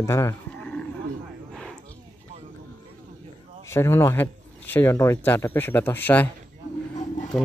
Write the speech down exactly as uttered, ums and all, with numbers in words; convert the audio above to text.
Thế nào sai nó hết sai dọn rồi chặt được cái sự đặt sai.